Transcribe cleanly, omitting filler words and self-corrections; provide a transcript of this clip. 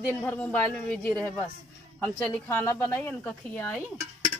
दिन भर मोबाइल में बिजी रहे बस। हम चली खाना बनाई, इनका खियाई।